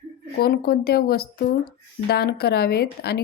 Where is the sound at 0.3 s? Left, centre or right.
Left.